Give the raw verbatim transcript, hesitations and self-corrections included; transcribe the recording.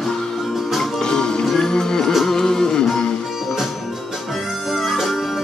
Mm-hmm.